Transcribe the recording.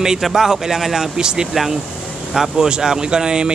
May trabaho, kailangan lang payslip lang. Tapos kung ikaw na may